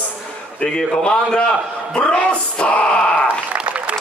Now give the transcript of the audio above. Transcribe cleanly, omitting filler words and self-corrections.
Taigi komanda Brosta!